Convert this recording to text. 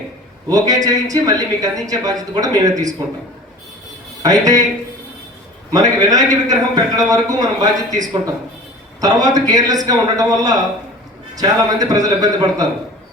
Okay చేయించి మళ్ళీ మీకు అందించే బాధ్యత కూడా మేమే తీసుకుంటాం. అయితే మనకి వినాయక విగ్రహం పెట్టడం వరకు మనం బాధ్యత తీసుకుంటాం. తర్వాత కేర్లెస్గా ఉండటం వల్ల చాలా మంది ప్రజలు ఇబ్బంది పడతారు.